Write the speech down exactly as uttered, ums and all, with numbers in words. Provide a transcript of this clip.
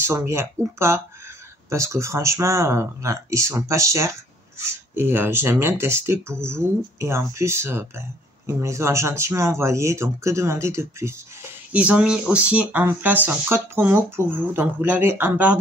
Sont bien ou pas, parce que franchement, euh, voilà, ils sont pas chers et euh, j'aime bien tester pour vous. Et en plus, euh, ben, ils me les ont gentiment envoyés, donc que demander de plus? Ils ont mis aussi en place un code promo pour vous, donc vous l'avez en barre.